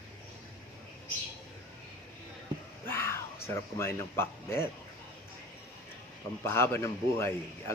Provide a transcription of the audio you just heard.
Wow, sarap kumain ng pakbet. Pampahaba ng buhay.